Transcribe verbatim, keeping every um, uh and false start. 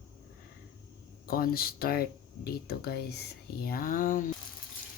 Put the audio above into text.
Cornstarch dito, guys. Yan.